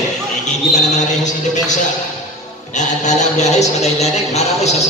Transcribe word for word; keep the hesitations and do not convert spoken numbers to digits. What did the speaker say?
Igigiba ng mga rehas ng depensa. Naantala ang biyahe sa Madaylaneng. Harap sa